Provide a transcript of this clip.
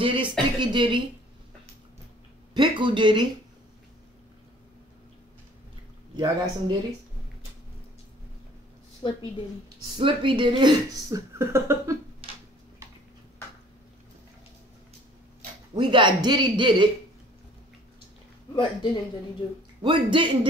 Diddy, Sticky Diddy, Pickle Diddy. Y'all got some Diddies? Slippy Diddy. Slippy Diddies. We got Diddy Did It. What didn't Diddy do? What didn't